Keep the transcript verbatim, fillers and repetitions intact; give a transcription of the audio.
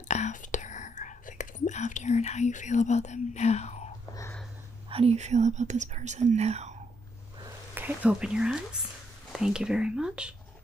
After. Think of them after and how you feel about them now. How do you feel about this person now? Okay, open your eyes. Thank you very much.